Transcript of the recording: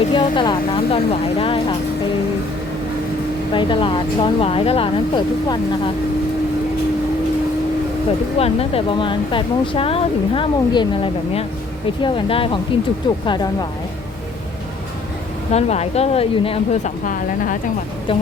เที่ยวตลาดน้ำดอนหวายได้ค่ะ ไปตลาดดอนหวายตลาดนั้นเปิดทุกวันนะคะ เปิดทุกวันตั้งแต่ประมาณ8โมงเช้าถึง5โมงเย็นอะไรแบบเนี้ย ไปเที่ยวกันได้ของกินจุกๆค่ะดอนหวาย ดอนหวายก็อยู่ในอำเภอสามพรานแล้วนะคะ จังหวัด